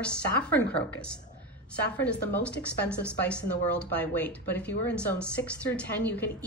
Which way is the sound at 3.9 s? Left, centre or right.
Centre.